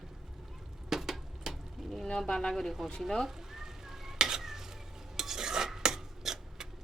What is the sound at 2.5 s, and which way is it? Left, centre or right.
Speech, centre.